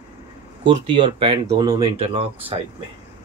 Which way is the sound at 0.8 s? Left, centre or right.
Centre.